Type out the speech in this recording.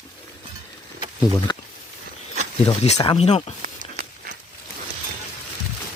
นี่บน นี่ดอกที่สามพี่น้อง